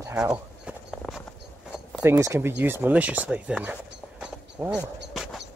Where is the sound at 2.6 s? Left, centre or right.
Right.